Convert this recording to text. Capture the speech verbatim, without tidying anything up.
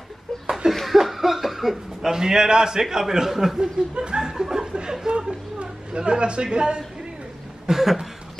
La mía era seca, pero... La mía era seca. La describe.